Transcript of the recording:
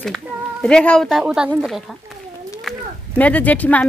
रेखा उता उता छ नि त रेखा। मेरो त जेठी मामी।